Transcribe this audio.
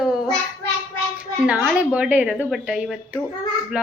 ನಾಳೆ ಬರ್ಡೇ ಇರೋದು, ಬಟ್ ಇವತ್ತು.